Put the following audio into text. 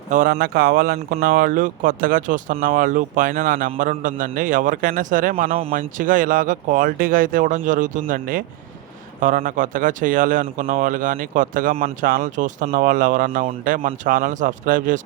ఎవరన్నా కావాలనుకున్న వాళ్ళు, కొత్తగా చూస్తున్న వాళ్ళు పైన నా నెంబర్ ఉంటుందండి. ఎవరికైనా సరే మనం మంచిగా ఇలాగ క్వాలిటీగా అయితే ఇవ్వడం జరుగుతుందండి. ఎవరన్నా కొత్తగా చేయాలి అనుకున్న వాళ్ళు కానీ, కొత్తగా మన ఛానల్ చూస్తున్న వాళ్ళు ఎవరన్నా ఉంటే మన ఛానల్ సబ్స్క్రైబ్ చేసుకు.